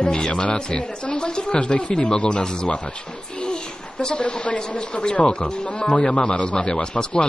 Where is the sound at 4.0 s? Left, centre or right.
Left.